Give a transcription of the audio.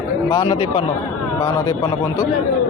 52 53, 52 53 পর্যন্ত।